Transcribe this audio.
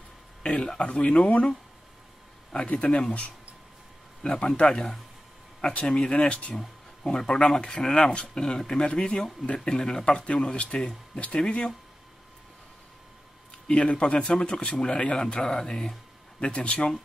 El Arduino 1, aquí tenemos la pantalla HMI de Nextion con el programa que generamos en el primer vídeo, en la parte 1 de este vídeo, y el potenciómetro que simularía la entrada de tensión.